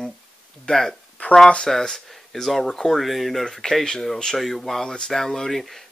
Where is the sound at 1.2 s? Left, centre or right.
Left.